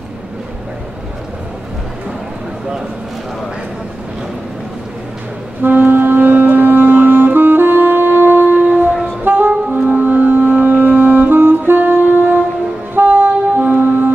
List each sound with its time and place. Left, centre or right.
5.6 s music: right
8.6 s music: right
9.2 s music: right
12.9 s wind instrument: right